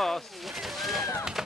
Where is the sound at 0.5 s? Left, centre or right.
Centre.